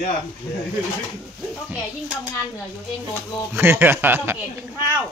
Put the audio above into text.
เถ้าแก่ยิ่งทำงานเหนื่อยอยู่เองหลบหลบหลบเถ้าแก่กินข้าว